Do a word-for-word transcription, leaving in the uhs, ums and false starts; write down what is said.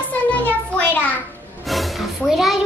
Pasando allá afuera? Afuera hay